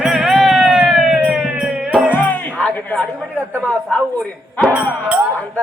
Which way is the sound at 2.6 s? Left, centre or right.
Left.